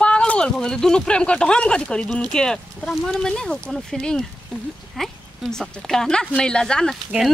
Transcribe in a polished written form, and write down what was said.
पागल उगल भ गेलै दुनू प्रेम कर त हम कथि करी दुनू के? तोरा मन में नहीं हो कोनो फीलिंग हैं? सच कहना नहीं लजाना।